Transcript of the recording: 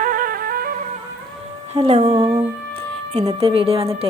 Hello, ഇന്നത്തെ video വന്നിട്ട്.